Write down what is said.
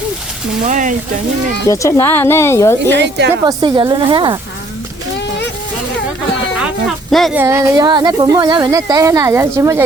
Yuav tsawg hnab nej yuav, nej puas xis cov lw no thiab? Nej, yog nej puas muaj nyob pem nej teb thiab na, yog tsis muaj ces.